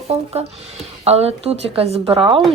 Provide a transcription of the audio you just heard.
Упаковка. Але тут якась брауні.